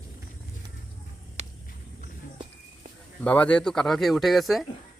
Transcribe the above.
বাবা যেহেতু কাঁঠাল খেয়ে উঠে গেছে,